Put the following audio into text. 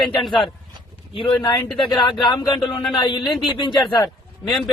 పెంచండి సార్. ఈ రోజు నా ఇంటి దగ్గర గ్రామ గంటలు ఉన్న నా ఇల్లుని తీపించారు సార్. మేము.